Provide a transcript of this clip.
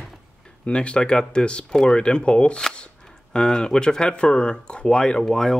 Next, I got this Polaroid Impulse, which I've had for quite a while.